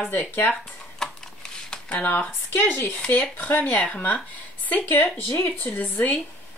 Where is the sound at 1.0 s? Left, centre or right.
Centre.